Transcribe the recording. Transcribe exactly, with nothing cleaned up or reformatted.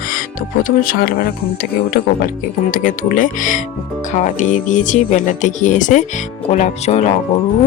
তো প্রথমে সকালবেলা ঘুম থেকে উঠে গোপালকে ঘুম থেকে তুলে খাওয়া দিয়ে দিয়েছি। বেলার দিকে এসে গোলাপ জল, অগরু।